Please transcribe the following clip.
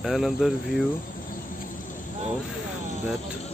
Another view of that.